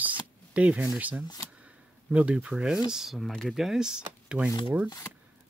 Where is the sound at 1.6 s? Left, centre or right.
Centre.